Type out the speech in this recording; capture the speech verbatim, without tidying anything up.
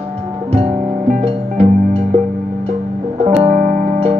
(no speech)